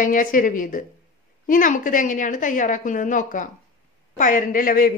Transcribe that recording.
തേങ്ങ ചിരവിയത്. ഇനി നമുക്കിത് എങ്ങനെയാണ് തയ്യാറാക്കുന്നത് നോക്കാം. പയറിന്റെ ഇല.